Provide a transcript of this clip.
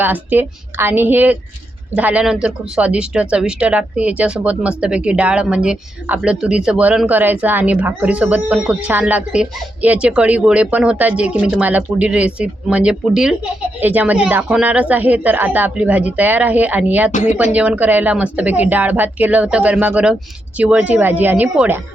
असते आणि हे झाल्यानंतर खूप स्वादिष्ट चविष्ट लागते. याच्यासोबत मस्तपैकी डाळ म्हणजे आपलं तुरीचं वरण करायचं आणि भाकरीसोबत पण खूप छान लागते. याचे कळी गोळे पण होतात, जे की मी तुम्हाला पुढील रेसिपी म्हणजे पुढील याच्यामध्ये दाखवणारच आहे. तर आता आपली भाजी तयार आहे आणि या तुम्ही पण जेवण करायला. मस्तपैकी डाळ भात केलं होतं गरमागरम, चिवळची भाजी आणि पोळ्या.